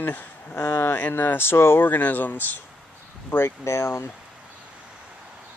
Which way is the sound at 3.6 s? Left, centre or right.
Left.